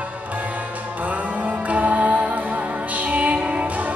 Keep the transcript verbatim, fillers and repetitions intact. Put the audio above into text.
昔。